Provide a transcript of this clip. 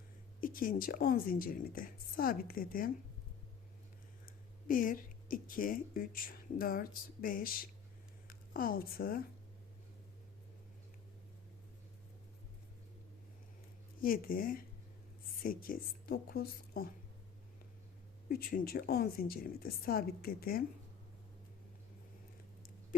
İkinci 10 zincirimi de sabitledim. 1, 2, 3, 4, 5, 6, 7, 8, 9, 10. Üçüncü 10 zincirimi de sabitledim.